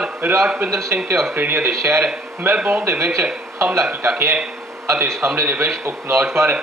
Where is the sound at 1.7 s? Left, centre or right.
Right.